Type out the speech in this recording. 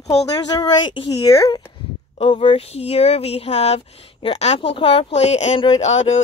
Holders are right here. Over here we have your Apple CarPlay, Android Auto,